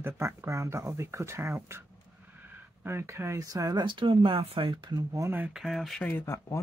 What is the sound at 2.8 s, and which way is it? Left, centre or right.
Speech, right.